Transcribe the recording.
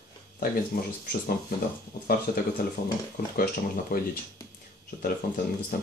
Tak więc może przystąpmy do otwarcia tego telefonu. Krótko jeszcze można powiedzieć, że telefon ten występuje.